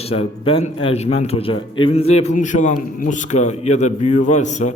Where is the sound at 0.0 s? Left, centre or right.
Left.